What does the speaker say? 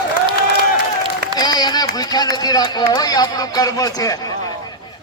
એને ભૂખ્યા નથી રાખવા હોય, આપણું કર્મ છે.